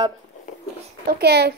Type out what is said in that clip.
Okay.